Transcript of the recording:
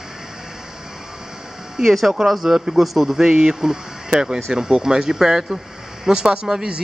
E esse é o CrossUp. Gostou do veículo? Quer conhecer um pouco mais de perto? Nos faça uma visita.